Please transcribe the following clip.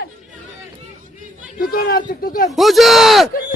Dokun artık dokun. Hoca!